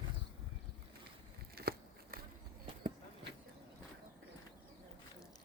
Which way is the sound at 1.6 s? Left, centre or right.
Right.